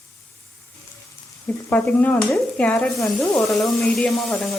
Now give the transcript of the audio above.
இப்போ பார்த்திங்கன்னா வந்து கேரட் வந்து ஓரளவு மீடியமாக வதங்கணும்.